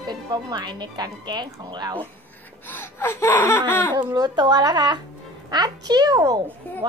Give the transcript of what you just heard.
เป็นเป้าหมายในการแกล้งของเรา เริ่มรู้ตัวแล้วค่ะ อาชิว